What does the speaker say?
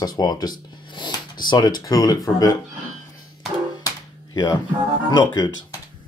That's why I've just decided to cool it for a bit. Yeah, not good.